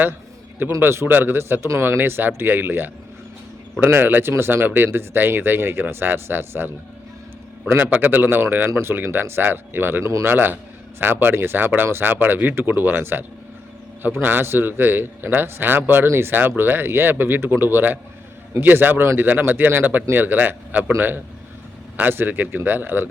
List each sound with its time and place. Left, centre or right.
0.8 s speech: right
7.9 s speech: right
10.0 s speech: right
10.2 s speech: right
21.9 s speech: right